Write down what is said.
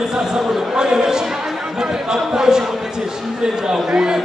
Yasa saboda ƙwarewar shi muka ɗauko shi muka ce shi zai jagoranci.